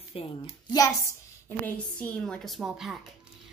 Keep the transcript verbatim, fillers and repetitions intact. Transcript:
Thing. Yes, it may seem like a small pack,